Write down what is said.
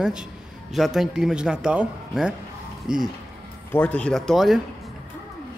Já tá em clima de Natal, né? E porta giratória.